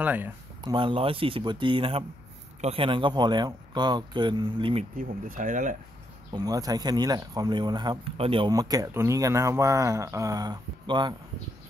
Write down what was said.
ท่าไหร่อะประมาณ140กว่า G นะครับ ก็แค่นั้นก็พอแล้ว ก็เกิน limit ที่ผมจะใช้แล้วแหละ ผมก็ใช้แค่นี้แหละความเร็วนะครับก็เดี๋ยวมาแกะตัวนี้กันนะครับว่า